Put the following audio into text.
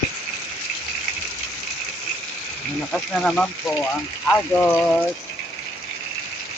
Malakas na naman po ang agos.